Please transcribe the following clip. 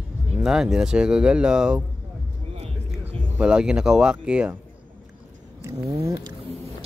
Na, hindi na siya gagalaw. Palagi nakawaki ah.